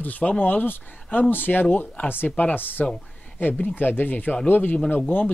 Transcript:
Dos famosos anunciaram a separação. É brincadeira, gente. Ó, a noiva de Manuel Gomes.